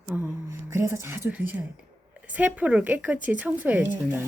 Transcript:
그래서 자주 드셔야 돼요. 세포를 깨끗이 청소해주는.